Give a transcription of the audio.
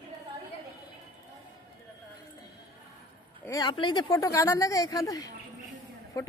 ए, आपल्या इथे फोटो काढा ना का एखादा. फोटो.